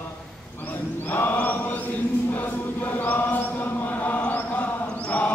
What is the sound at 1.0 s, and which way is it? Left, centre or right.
Chant, left.